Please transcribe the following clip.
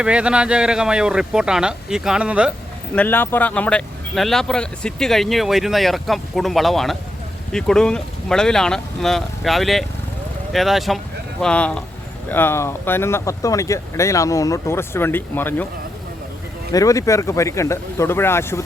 വേദനാജനകമായ ഒരു റിപ്പോർട്ടാണ് ഈ കാണുന്നത്. നെല്ലാപ്പാറ, നമ്മുടെ നെല്ലാപ്പാറ സിറ്റി കഴിഞ്ഞ് വരുന്ന ഇറക്കം കൊടും വളവാണ്. ഈ കൊടും വളവിലാണ് ഇന്ന് രാവിലെ ഏകദേശം 11-10 മണിക്ക് ഇടയിലാണെന്ന് തോന്നുന്നു ടൂറിസ്റ്റ് വണ്ടി മറിഞ്ഞു. നിരവധി പേർക്ക് പരിക്കുണ്ട്. തൊടുപുഴ ആശുപത്രി.